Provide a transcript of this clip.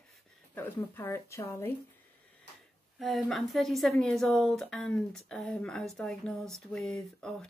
That was my parrot Charlie. I'm 37 years old and I was diagnosed with